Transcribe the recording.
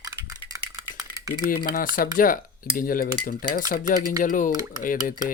ఇవి మన సబ్జా గింజలు ఏవైతే ఉంటాయో సబ్జా గింజలు ఏదైతే